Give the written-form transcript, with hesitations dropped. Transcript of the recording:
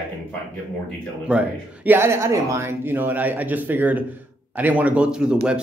And get more detailed information. Right. Yeah, I didn't mind, you know, and I just figured I didn't want to go through the website.